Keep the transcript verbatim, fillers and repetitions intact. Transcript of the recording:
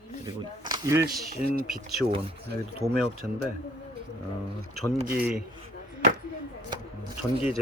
그리고 일신 비츠온, 여기도 도매업체인데 어, 전기 어, 전기.